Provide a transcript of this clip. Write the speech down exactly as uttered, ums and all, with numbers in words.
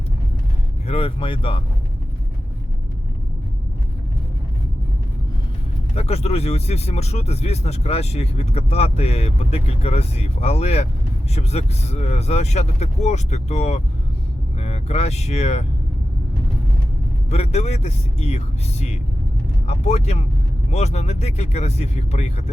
Героїв Майдану. Також, друзі, оці всі маршрути, звісно ж, краще їх відкатати по декілька разів. Але щоб за- з- заощадити кошти, то е, краще передивитись їх всі, а потім можна не декілька разів їх проїхати,